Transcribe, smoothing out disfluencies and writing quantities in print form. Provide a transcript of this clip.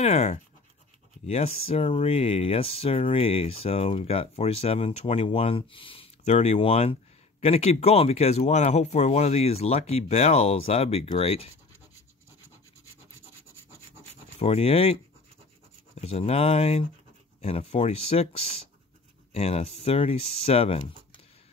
Yes, sirree. Yes, sirree. So we've got 47, 21, 31. Going to keep going because we want to hope for one of these lucky bells. That'd be great. 48. There's a 9 and a 46 and a 37.